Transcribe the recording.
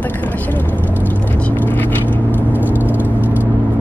Tak chyba średnio to widać.